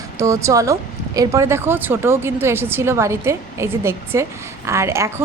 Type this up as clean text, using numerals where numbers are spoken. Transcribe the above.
তো চলো, এরপরে দেখো ছোটও কিন্তু এসেছিল বাড়িতে, এই যে দেখছে। আর এখন।